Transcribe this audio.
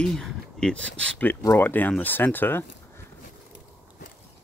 It's split right down the center.